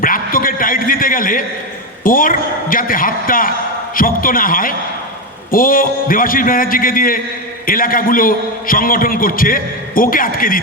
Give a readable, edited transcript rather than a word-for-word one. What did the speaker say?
ব্রাত্যকে tight দিতে গেলে ওর যাতে হাতটা শক্ত না হয়, ও দেবাশিস ব্যানার্জিকে দিয়ে এলাকাগুলো সংগঠন করছে, ওকে আটকে দিতে।